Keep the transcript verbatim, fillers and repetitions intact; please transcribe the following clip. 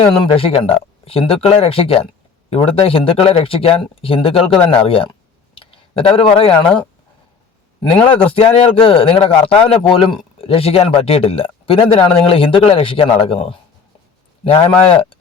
ഒന്നും രക്ഷിക്കണ്ട. ഹിന്ദുക്കളെ രക്ഷിക്കാൻ, ഇവിടുത്തെ ഹിന്ദുക്കളെ രക്ഷിക്കാൻ ഹിന്ദുക്കൾക്ക് തന്നെ അറിയാം. എന്നിട്ട് അവർ പറയുകയാണ്, നിങ്ങളെ ക്രിസ്ത്യാനികൾക്ക് നിങ്ങളുടെ കർത്താവിനെ പോലും രക്ഷിക്കാൻ പറ്റിയിട്ടില്ല, പിന്നെന്തിനാണ് നിങ്ങൾ ഹിന്ദുക്കളെ രക്ഷിക്കാൻ നടക്കുന്നത്? ന്യായമായ.